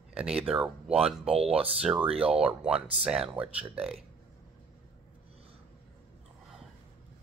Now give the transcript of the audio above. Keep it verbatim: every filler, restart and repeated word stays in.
And either one bowl of cereal or one sandwich a day.